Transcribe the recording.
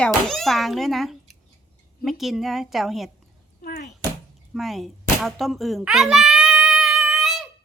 จ่วเห็ดฟางด้วยนะ ไม่กินใช่ไหมแจ่วเห็ด ไม่ ไม่ เอาต้มอึ่งเป็น อะไร